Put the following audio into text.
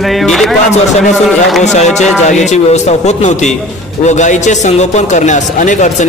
गेली 5 वर्षापासून या गोशाळेचे जागेची व्यवस्था होत नव्हती व गायीचे संगोपन करण्यास अनेक अडचणी.